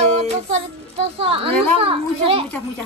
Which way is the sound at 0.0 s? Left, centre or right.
Right.